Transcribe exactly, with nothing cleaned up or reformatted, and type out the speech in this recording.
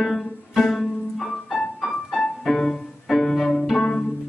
(no speech)